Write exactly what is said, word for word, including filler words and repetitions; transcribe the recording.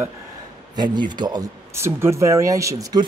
Then you've got some good variations, good.